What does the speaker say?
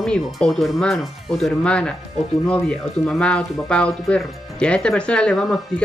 Amigo, o tu hermano, o tu hermana, o tu novia, o tu mamá, o tu papá, o tu perro. Y a esta persona le vamos a explicar.